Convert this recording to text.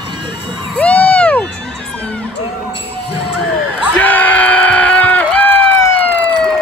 Woo! Yeah!